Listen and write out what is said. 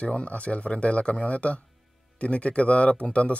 Hacia el frente de la camioneta. Tiene que quedar apuntando.